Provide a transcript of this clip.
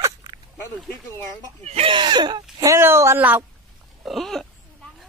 Hello anh Lộc.